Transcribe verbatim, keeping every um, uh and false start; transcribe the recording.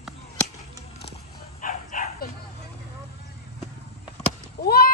Wow!